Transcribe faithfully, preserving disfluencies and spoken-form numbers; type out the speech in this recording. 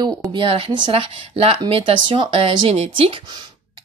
Ou bien راح نشرح la mutation génétique.